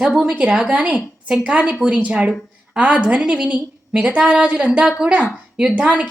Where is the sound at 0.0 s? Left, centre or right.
Centre.